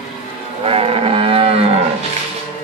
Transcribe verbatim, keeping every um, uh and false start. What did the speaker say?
(no speech)